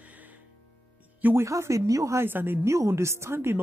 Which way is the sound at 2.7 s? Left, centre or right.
Right.